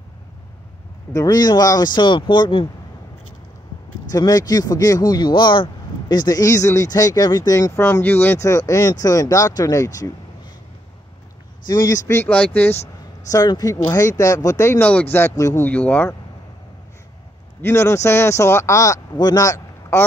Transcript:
The reason why it was so important to make you forget who you are is to easily take everything from you and to indoctrinate you. See, when you speak like this, certain people hate that, but they know exactly who you are. You know what I'm saying? So I will not.